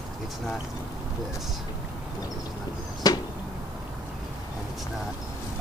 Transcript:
It's not this. It's not this. And it's not.